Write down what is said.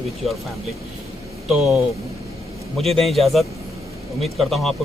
With your family. तो मुझे दें इजाज़त, उम्मीद करता हूँ आपको।